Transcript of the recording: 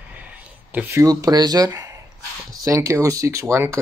The fuel pressure, thank you 061.